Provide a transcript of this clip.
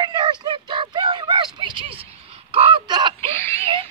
Snake, they're a very rare species called the Indian.